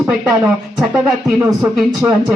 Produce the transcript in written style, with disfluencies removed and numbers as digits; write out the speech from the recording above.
పెట్టాను, చక్కగా తిను, సుఖించు అని.